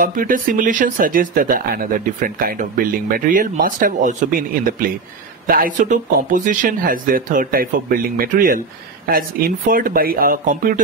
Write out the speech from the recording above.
Computer simulation suggests that another different kind of building material must have also been in the play. The isotope composition has their third type of building material as inferred by a computer.